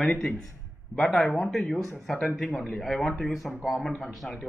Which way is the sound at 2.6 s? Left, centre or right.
Centre.